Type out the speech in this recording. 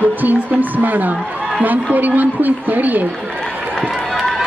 Routines from Smyrna, 141.38.